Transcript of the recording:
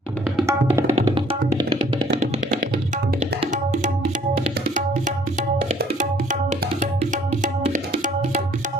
(no speech)